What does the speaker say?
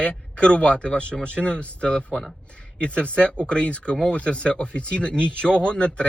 Керувати вашою машиною з телефона. І це все українською мовою, це все офіційно, нічого не треба.